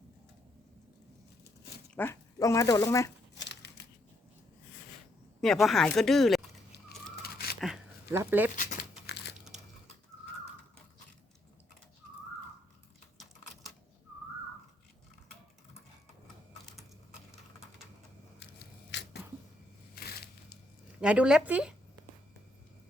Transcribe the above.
มาลงมาโดดลงมา เนี่ยพอหายก็ดื้อเลย อ่ะ รับเล็บ ไหนดูเล็บสิ